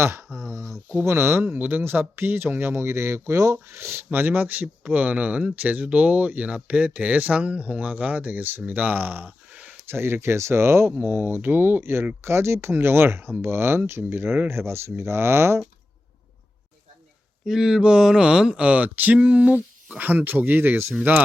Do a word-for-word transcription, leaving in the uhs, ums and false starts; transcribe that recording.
어, 구 번은 무등사피 종자목이 되겠고요. 마지막 십 번은 제주도 연합회 대상홍화가 되겠습니다. 자, 이렇게 해서 모두 열 가지 품종을 한번 준비를 해봤습니다. 일 번은 어, 진묵 한 촉이 되겠습니다.